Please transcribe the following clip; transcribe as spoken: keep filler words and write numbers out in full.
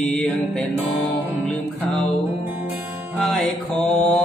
ยงแต่น้องลืมเขา อ้ายขอ